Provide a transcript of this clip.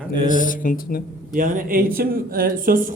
Sıkıntı ne? Yani eğitim söz.